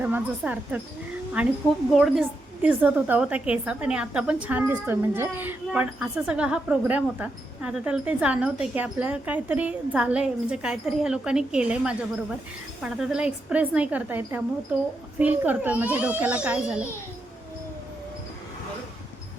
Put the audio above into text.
माझं सार्थक आणि खूप गोड दिसत होता हो त्या केसात आणि आता पण छान दिसतोय म्हणजे. पण असं सगळा हा प्रोग्राम होता. आता त्याला ते जाणवतं की आपल्या काहीतरी झालं आहे, म्हणजे काहीतरी ह्या लोकांनी केलं आहे माझ्याबरोबर, पण आता त्याला एक्सप्रेस नाही करता येत, त्यामुळं तो फील करतोय माझ्या डोक्याला काय झालं.